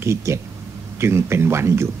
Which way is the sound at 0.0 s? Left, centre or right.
Right.